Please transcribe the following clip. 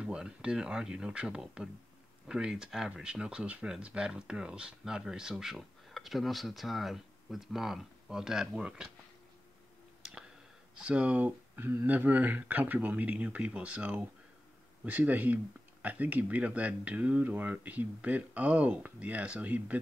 One, didn't argue, no trouble, but grades average, no close friends, bad with girls, not very social. Spent most of the time with mom while dad worked. So, never comfortable meeting new people. So, we see that I think he beat up that dude, or he bit, oh, yeah, so he bit